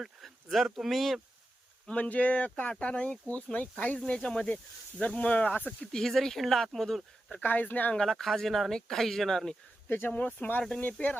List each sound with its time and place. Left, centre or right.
0.0 s speech: centre
1.9 s speech: left
5.6 s speech: centre
7.4 s speech: left
7.9 s speech: centre
9.9 s speech: left